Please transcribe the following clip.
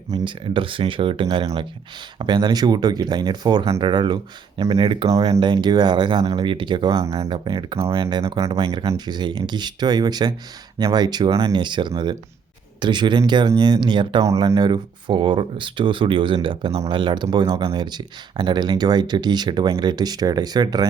Means ഡ്രസ്സും ഷർട്ടും കാര്യങ്ങളൊക്കെ. അപ്പോൾ എന്തായാലും ഷൂ ഇട്ട് നോക്കിയിട്ട് അതിനൊരു 400 ഉള്ളൂ. ഞാൻ പിന്നെ എടുക്കണോ വേണ്ട, എനിക്ക് വേറെ സാധനങ്ങൾ വീട്ടിലേക്കൊക്കെ വാങ്ങാനുണ്ട്, അപ്പോൾ എടുക്കണോ വേണ്ടേ എന്നൊക്കെ പറഞ്ഞിട്ട് ഭയങ്കര കൺഫ്യൂസ് ആയി. എനിക്ക് ഇഷ്ടമായി, പക്ഷേ ഞാൻ വൈറ്റ് ഷൂ ആണ് അന്വേഷിച്ചിരുന്നത്. തൃശ്ശൂർ എനിക്കറിഞ്ഞ് നിയർ ടൗണിൽ തന്നെ ഒരു 4 സ്റ്റുഡിയോസ് ഉണ്ട്. അപ്പോൾ നമ്മളെല്ലായിടത്തും പോയി നോക്കാമെന്ന് വിചാരിച്ച്. അതിന്റെ ഇടയിൽ എനിക്ക് white T shirt ഭയങ്കരമായിട്ട് ഇഷ്ടമായിട്ട് സ്വെറ്റർ.